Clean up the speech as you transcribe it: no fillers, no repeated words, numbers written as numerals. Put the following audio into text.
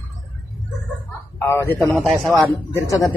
Oh, dito naman tayo sa one. Diretso na.